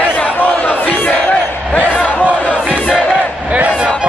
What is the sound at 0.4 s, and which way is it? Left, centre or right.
Crowd, left.